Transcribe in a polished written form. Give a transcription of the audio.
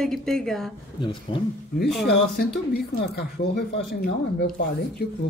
Consegue pegar. Elas comem? Vixe, ela senta o bico na cachorra e fala assim, não, é meu parente, eu que vou.